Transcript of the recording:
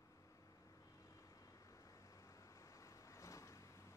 (no speech)